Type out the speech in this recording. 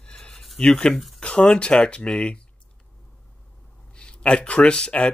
You can contact me at chris@